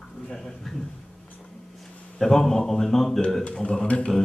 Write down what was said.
D'abord, on me demande on va remettre.